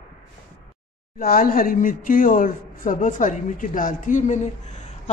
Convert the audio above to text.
लाल हरी मिर्ची और सब्ज़ हरी मिर्ची डालती है मैंने।